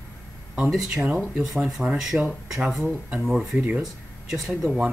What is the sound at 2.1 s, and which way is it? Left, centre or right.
Speech, right.